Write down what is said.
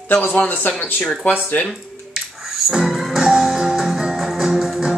That was one of the segments she requested.